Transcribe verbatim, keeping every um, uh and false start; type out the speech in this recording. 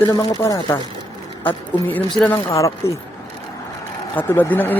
Ng mga parata at umiinom sila ng karak tea. Katulad din ng.